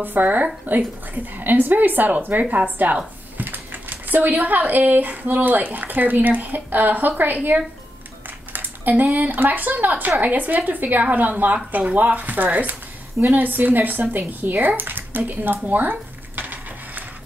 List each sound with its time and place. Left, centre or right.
0.0 s speech: right
8.5 s speech: right